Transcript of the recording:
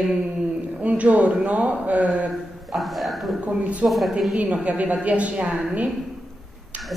Un giorno, con il suo fratellino che aveva 10 anni,